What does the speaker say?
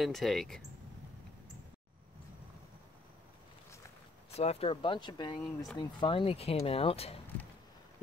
Intake. So after a bunch of banging, this thing finally came out.